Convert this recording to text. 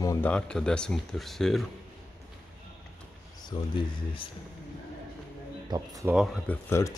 Andar, que é o 13º. So this is top floor, the 13th.